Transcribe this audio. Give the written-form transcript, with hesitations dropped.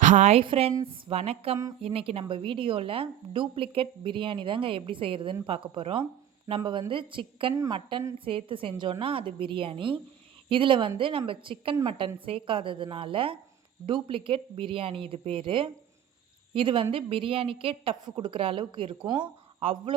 Hi friends, வணக்கம். இன்றைக்கி நம்ம வீடியோவில் டூப்ளிகேட் பிரியாணி தாங்க எப்படி செய்கிறதுன்னு பார்க்க போகிறோம். நம்ம வந்து சிக்கன் மட்டன் சேர்த்து செஞ்சோன்னா அது பிரியாணி. இதில் வந்து நம்ம சிக்கன் மட்டன் சேர்க்காததுனால டூப்ளிகேட் பிரியாணி இது பேர். இது வந்து பிரியாணிக்கே டஃப் கொடுக்குற அளவுக்கு இருக்கும். அவ்வளோ.